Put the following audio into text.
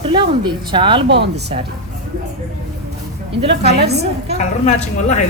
ఇలా ఉంది, చాలా బాగుంది శారీ. ఇందులో colours? Colour matching వల్ల.